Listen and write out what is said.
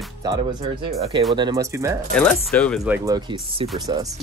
Thought it was her too. Okay, well then it must be Matt. Unless Stove is like low-key super sus.